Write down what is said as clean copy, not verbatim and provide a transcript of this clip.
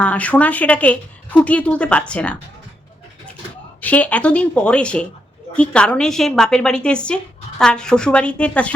সোনা সেটাকে ফুটিয়ে তুলতে পারছে না। সে এতদিন পর এসে কী কারণে সে বাপের বাড়িতে এসছে, তার শ্বশুরবাড়িতে তার।